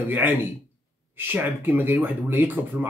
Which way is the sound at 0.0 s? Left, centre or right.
Right.